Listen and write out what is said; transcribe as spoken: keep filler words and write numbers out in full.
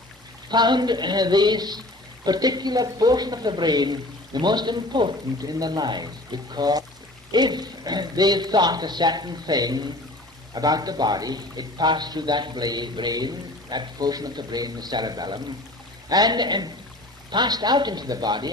Found uh, this particular portion of the brain the most important in their lives, because if they thought a certain thing about the body, it passed through that brain, that portion of the brain, the cerebellum, and, and passed out into the body.